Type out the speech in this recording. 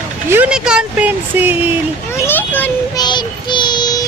Unicorn pencil. Unicorn pencil.